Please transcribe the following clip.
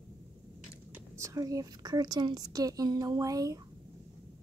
Sorry if curtains get in the way.